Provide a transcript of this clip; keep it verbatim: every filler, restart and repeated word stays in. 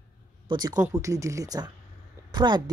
But he come quickly delete am. Pride.